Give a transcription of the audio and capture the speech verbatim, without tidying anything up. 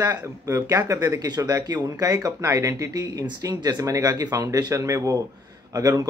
क्या करते थे किशोरदा कि उनका एक अपना आइडेंटिटी इंस्टिंक्ट, जैसे मैंने कहा कि फाउंडेशन में वो अगर उनको।